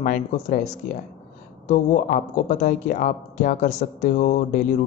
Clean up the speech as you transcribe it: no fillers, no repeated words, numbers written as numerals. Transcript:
Mind को fresh किया है। तो वो आपको पता है कि आप क्या कर सकते हो डेली।